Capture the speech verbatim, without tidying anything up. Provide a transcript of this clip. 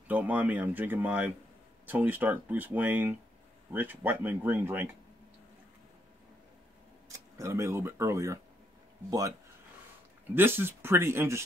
Don't mind me, I'm drinking my Tony Stark, Bruce Wayne, Rich White Man Green drink that I made a little bit earlier. But this is pretty interesting.